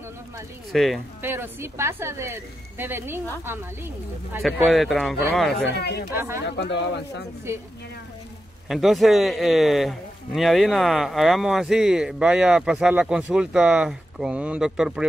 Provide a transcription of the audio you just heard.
No es maligno. Sí. Pero sí pasa de benigno a maligno. Se puede transformarse. Ajá. Ya cuando va avanzando. Sí. Entonces, niña Dina, hagamos así, vaya a pasar la consulta con un doctor privado.